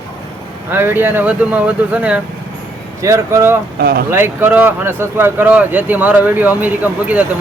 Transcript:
આ વિડીયોને વધુમાં વધુ છે ને શેર કરો, લાઈક કરો અને સબસ્ક્રાઇબ કરો, જેથી મારો વિડીયો અમેરિકામાં પૂગી જાય. તો.